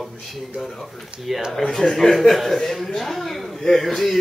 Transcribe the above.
Machine Gun Uppers. Yeah, MGU. Yeah, MGU.